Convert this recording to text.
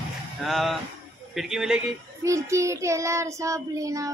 हाँ, फिरकी मिलेगी? फिरकी, टेलर सब लेना।